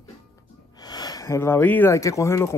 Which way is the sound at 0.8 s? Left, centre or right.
Centre.